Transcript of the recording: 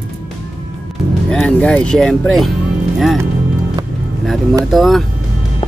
Yan guys, syempre. Yan. Natin muna to.